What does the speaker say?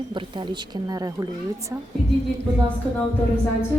Бретелечки не регулюються. Підійдіть, будь ласка, на авторизацію.